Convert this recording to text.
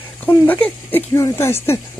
こんだけ疫病に対して。